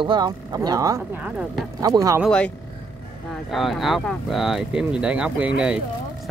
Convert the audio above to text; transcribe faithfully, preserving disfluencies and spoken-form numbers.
Phải không? Ốc nhỏ. Ốc nhỏ được đó. Ốc bương hồn hả Huy? Rồi, rồi ốc. Rồi kiếm gì để ốc riêng đi.